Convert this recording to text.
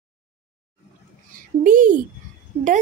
B. Does